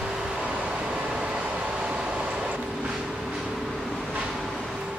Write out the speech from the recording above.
(no speech)